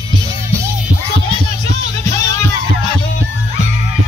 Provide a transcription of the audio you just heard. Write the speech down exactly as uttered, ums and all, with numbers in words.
नाचो भाई नाचो, उधर खड़े होके।